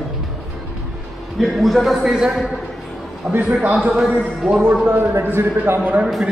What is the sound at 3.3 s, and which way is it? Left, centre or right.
Speech, right.